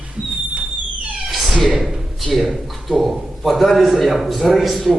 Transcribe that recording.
Все те, кто подали заявку, зареєстровані.